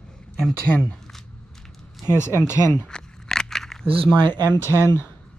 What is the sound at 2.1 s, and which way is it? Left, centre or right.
Speech, left.